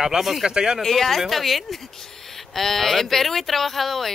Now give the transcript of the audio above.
Hablamos castellano, entonces mejor. Ya está bien. En Perú he trabajado.